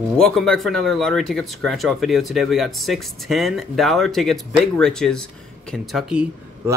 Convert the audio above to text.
Welcome back for another lottery ticket scratch-off video. Today we got 6 $10 tickets, Big Rich's Kentucky